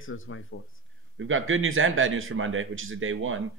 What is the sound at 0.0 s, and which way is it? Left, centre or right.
Speech, left.